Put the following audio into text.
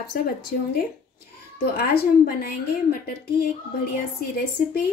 आप सब अच्छे होंगे। तो आज हम बनाएंगे मटर की एक बढ़िया सी रेसिपी।